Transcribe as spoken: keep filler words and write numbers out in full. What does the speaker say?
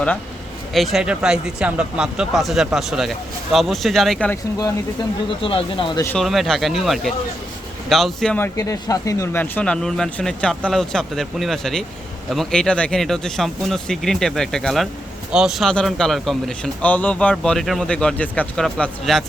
করা। এই শাড়িটার প্রাইস দিচ্ছি আমরা মাত্র পাঁচ হাজার পাঁচশো টাকায়। তো অবশ্যই যারা এই কালেকশনগুলো নিতে চান, দ্রুত চলে আসবেন আমাদের শোরুমে, ঢাকা নিউ মার্কেট, গাউসিয়া মার্কেটের সাথেই নূর ম্যানশন। আর নূর ম্যানশনের চারতলা হচ্ছে আপনাদের পূর্ণিমা শাড়ি। এবং এইটা দেখেন, এটা হচ্ছে সম্পূর্ণ সি গ্রিন টাইপের একটা কালার, অসাধারণ colour combination. All over বডিটার মধ্যে গর্জেস কাজ করা, প্লাস।